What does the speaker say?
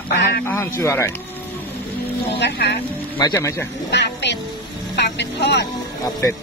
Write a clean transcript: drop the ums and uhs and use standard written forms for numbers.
อาหารชื่ออะไร หมูกระทะ ไม่ใช่ไม่ใช่ ปากเป็ด ปากเป็ดทอด ปากเป็ด。